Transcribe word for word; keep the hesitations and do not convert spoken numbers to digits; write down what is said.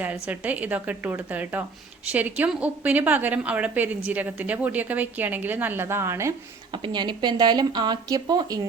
വിചാരിച്ചിട്ട് ഇതൊക്കെ ഇട്ട് കൊടുത്തത് കേട്ടോ. ശരിക്കും ഉപ്പിന് പകരം അവിടെ പെരിഞ്ജീരകത്തിന്റെ പൊടിയൊക്കെ വെക്കുകയാണെങ്കിൽ നല്ലതാണ്. അപ്പം ഞാനിപ്പോൾ എന്തായാലും ആക്കിയപ്പോൾ.